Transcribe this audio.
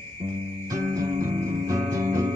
(no speech)